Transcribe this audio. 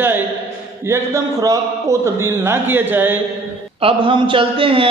यकदम खुराक को तब्दील ना किया जाए। अब हम चलते हैं।